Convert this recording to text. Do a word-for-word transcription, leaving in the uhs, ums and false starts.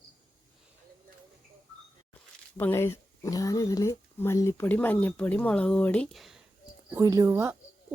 അപ്പം ഗൈസ്, ഞാനിതിൽ മല്ലിപ്പൊടി, മഞ്ഞൾപ്പൊടി, മുളക് പൊടി, ഉലുവ.